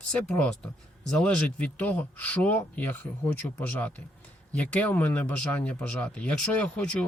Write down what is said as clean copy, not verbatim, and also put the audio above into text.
Все просто. Залежить від того, що я хочу пожати. Яке у мене бажання пожати. Якщо я хочу